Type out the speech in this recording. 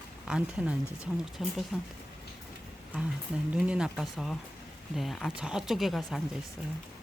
안테나인지 전보상. 아, 네, 눈이 나빠서 네, 아 저쪽에 가서 앉아 있어요.